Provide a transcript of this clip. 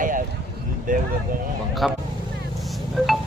บังคับ นะครับ